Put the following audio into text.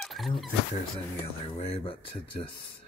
I don't think there's any other way but to just